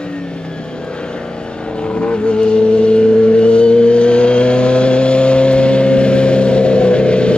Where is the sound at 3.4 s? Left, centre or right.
Left.